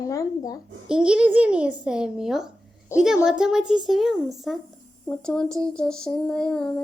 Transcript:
Sevmem de. İngilizce niye sevmiyor? Bir de matematiği seviyor musun sen? Matematiği de sevmiyorum.